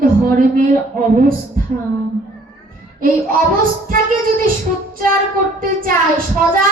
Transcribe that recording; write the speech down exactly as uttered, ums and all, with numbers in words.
ধর্মের অবস্থা। এই অবস্থাকে যদি সোচ্চার করতে চাই, সজাগ।